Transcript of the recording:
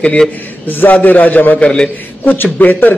के लिए ज़्यादा राह जमा कर ले, कुछ बेहतर।